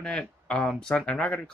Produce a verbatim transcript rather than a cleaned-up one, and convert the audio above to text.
It um, Sun, I'm not gonna.